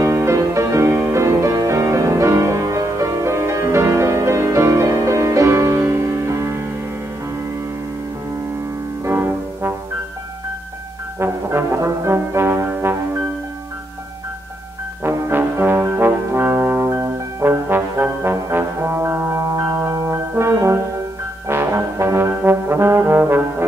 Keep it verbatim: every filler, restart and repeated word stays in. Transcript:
(no speech)